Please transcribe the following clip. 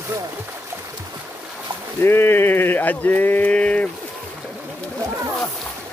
Yeay, ajib.